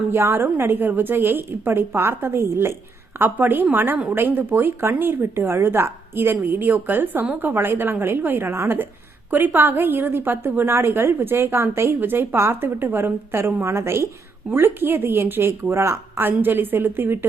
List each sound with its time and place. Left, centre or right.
0.1 s speech: right